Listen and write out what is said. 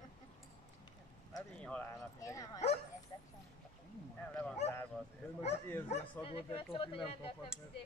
Hát inhalálnak. Én nem hallom, érzek semmit. Nem, le van zárva azért. De majd csak érzi a szagot, de Topi nem tapad.